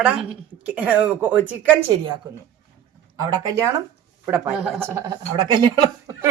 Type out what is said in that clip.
അവിടെ ചിക്കൻ ശരിയാക്കുന്നു. അവിടെ കല്യാണം, ഇവിടെ പാലുകാച്ച്, അവിടെ കല്യാണം.